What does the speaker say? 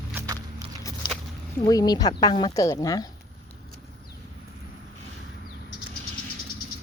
อุ้ยมีผักปังมาเกิดนะ